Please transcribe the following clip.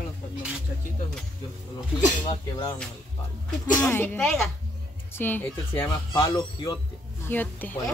Los muchachitos, los niños va a quebrar el palo. Ay, pega. Sí. Este se llama palo quiote. Quiote. Bueno,